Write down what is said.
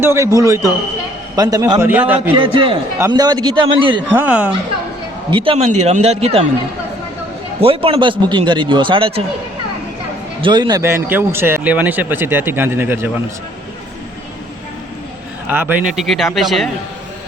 દો, કંઈ ભૂલ હોય તો પણ તમે ફરિયાદ આપી દો. છે. અમદાવાદ ગીતા મંદિર, હા, ગીતા મંદિર, અમદાવાદ ગીતા મંદિર. કોઈ પણ બસ બુકિંગ કરી દો. 6:30. જોયું ને બેન, કેવું છે? લેવાની છે, પછી ત્યાંથી ગાંધીનગર જવાનું છે. આ ભાઈને ટિકિટ આપે છે.